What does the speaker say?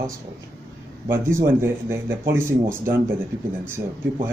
Household. But this one, the policing was done by the people themselves. People.